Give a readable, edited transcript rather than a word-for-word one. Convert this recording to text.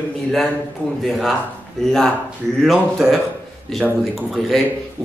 Milan Kundera, La lenteur. Déjà, vous découvrirez.